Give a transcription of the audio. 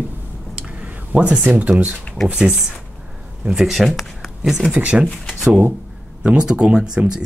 What's the symptoms of this infection? Is infection. So the most common symptom.